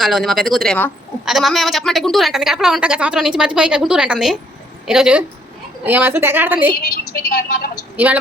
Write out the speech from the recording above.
ఉంది మా పెద్ద కూతురేమో. అదే మమ్మ ఏమో చెప్పమంటే గుంటూరు అంటుంది. కడపలో ఉంటా గత సంవత్సరం నుంచి మర్చిపోయి ఇక్కడ గుంటూరు అంటుంది. ఈరోజు ఏమో అసలు తెగ ఆడుతుంది ఇవాళ.